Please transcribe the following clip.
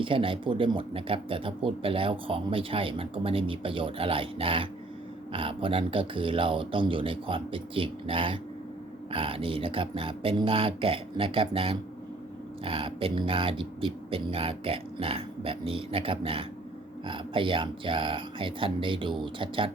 แค่ไหนพูดได้หมดนะครับ แต่ถ้าพูดไปแล้วของไม่ใช่มันก็ไม่ได้มีประโยชน์อะไรนะ เพราะนั้นก็คือเราต้องอยู่ในความเป็นจริงนะ นี่นะครับนะเป็นงาแกะนะครับนะ เป็นงาดิบๆเป็นงาแกะนะแบบนี้นะครับนะ พยายามจะให้ท่านได้ดูชัดๆ